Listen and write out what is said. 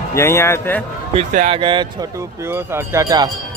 यहीं आए थे, फिर से आ गए छोटू, पीयूष और चाचा।